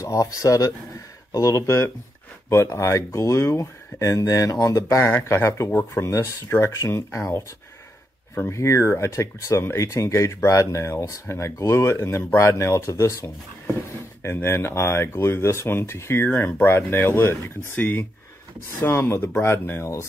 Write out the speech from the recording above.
Offset it a little bit, but I glue, and then on the back I have to work from this direction out. From here I take some 18 gauge brad nails and I glue it and then brad nail to this one. And then I glue this one to here and brad nail it. You can see some of the brad nails.